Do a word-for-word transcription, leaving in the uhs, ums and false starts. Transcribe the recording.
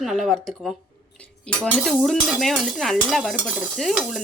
நல்லா வறுத்துக்குவோம். இப்போ வந்துட்டு உளுந்துமே வந்துட்டு நல்லா வறுபட்டுருச்சு. உளுந்து.